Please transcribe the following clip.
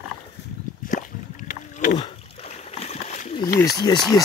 Есть, есть, есть.